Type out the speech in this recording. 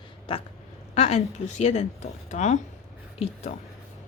Tak, an plus 1 to to i to.